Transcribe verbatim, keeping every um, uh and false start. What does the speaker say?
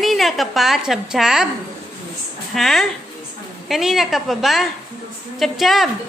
Kanina ka pa, Chab Chab? Ha? Kanina ka pa ba? Chab Chab?